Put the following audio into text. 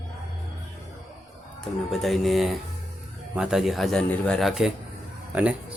તમને બધાને માતાજી હાજર નિર્ભય રાખે અને.